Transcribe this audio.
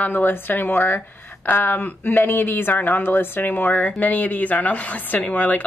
On the list anymore. Many of these aren't on the list anymore. Many of these aren't on the list anymore. Like